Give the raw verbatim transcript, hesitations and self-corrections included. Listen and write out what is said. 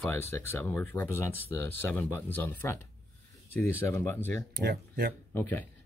Five, six, seven, which represents the seven buttons on the front. See these seven buttons here? Yeah, yeah. Okay.